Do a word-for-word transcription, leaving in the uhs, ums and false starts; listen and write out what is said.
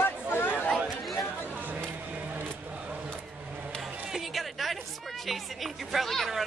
When you got a dinosaur chasing you, you're probably gonna run.